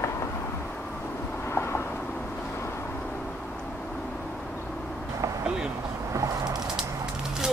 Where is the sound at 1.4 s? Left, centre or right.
Left.